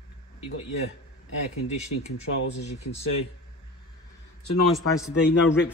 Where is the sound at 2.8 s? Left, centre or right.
Left.